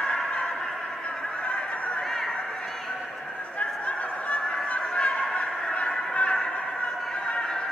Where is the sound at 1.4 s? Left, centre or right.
Left.